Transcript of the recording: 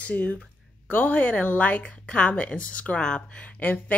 YouTube. Go ahead and like, comment, and subscribe. And thank